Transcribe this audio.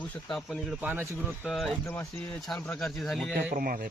बघू शकता आपण इकडे पानाची ग्रोथ एकदम अशी छान प्रकारची झाली आहे. मोठ्या प्रमाणात आहे.